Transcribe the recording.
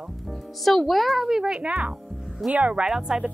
So where are we right now? We are right outside the